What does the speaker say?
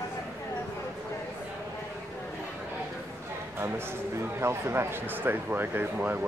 And this is the Health in Action stage where I gave my